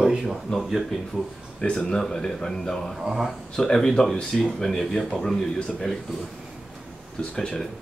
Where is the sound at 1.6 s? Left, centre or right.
Centre.